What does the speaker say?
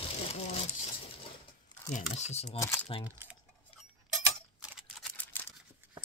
Yeah, this is the last thing.